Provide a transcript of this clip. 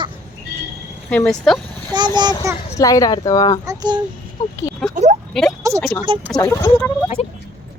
ఏమేస్తావు? Slide ఆడతావా? Okay.